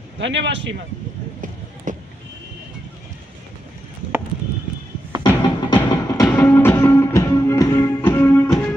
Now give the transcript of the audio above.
धन्यवाद श्रीमान।